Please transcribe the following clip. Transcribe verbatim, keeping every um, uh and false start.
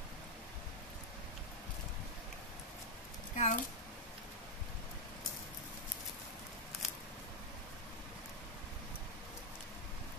Ikaw?